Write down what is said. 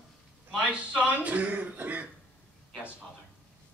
My son? Yes, Father.